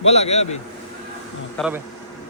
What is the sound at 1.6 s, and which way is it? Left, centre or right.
Speech, centre.